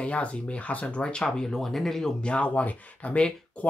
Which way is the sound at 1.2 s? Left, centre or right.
Centre.